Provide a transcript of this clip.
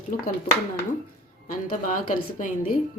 కలుపుకున్నాను, అంతా బాగా కలిసిపోయింది.